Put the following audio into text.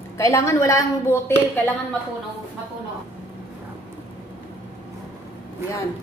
Kailangan wala ang butil. Kailangan matunaw. Matunaw. Ayan.